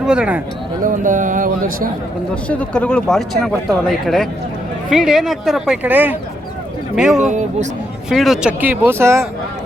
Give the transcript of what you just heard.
ಇರ್ಬೋದಣ್ಣ? ಎಲ್ಲ ಒಂದು ವರ್ಷ. ಒಂದು ವರ್ಷದ ಕರುಗಳು ಭಾರಿ ಚೆನ್ನಾಗಿ ಬರ್ತಾವಲ್ಲ ಈ ಕಡೆ. ಫೀಡ್ ಏನು ಹಾಕ್ತಾರಪ್ಪ ಈ ಕಡೆ? ಮೇವು, ಫೀಡು, ಚಕ್ಕಿ, ಬೂಸ.